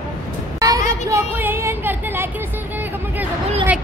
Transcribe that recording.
Blog को यही and करते हैं। लाइक करें, शेयर करें, कमेंट करें, जरूर लाइक।